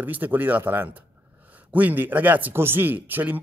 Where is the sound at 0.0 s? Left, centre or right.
Right.